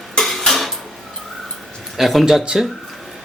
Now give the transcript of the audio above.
এখন যাচ্ছে।